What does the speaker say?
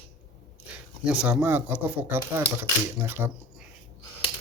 ยังสามารถ auto focus ได้ปกตินะครับ